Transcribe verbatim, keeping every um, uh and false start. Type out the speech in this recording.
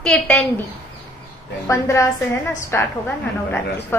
के ten D पंद्रह से है ना स्टार्ट होगा ना नवरात्रि।